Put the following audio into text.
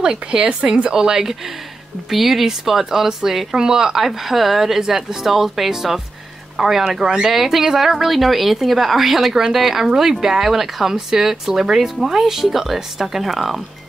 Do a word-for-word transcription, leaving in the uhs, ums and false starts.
Like piercings or like beauty spots, honestly. From what I've heard is that the style is based off Ariana Grande. Thing is, I don't really know anything about Ariana Grande. I'm really bad when it comes to celebrities. Why has she got this stuck in her arm?